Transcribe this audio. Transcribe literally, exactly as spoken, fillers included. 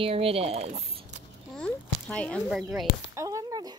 Here it is. Hi, Ember Grace. Oh, Ember.